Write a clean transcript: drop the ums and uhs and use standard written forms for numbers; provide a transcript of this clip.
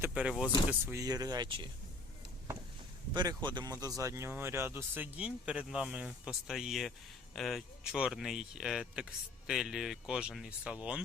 Перевозити свої речі. Переходимо до заднього ряду сидінь. Перед нами постає чорний текстиль кожаний салон.